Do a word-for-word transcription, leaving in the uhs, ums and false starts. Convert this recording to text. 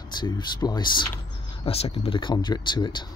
to splice a second bit of conduit to it.